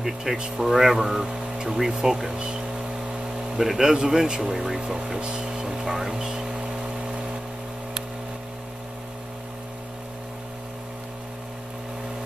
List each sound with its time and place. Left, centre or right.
0.0 s speech: centre
5.9 s music: centre
7.1 s vehicle: right